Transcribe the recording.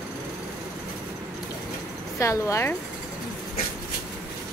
Salwar.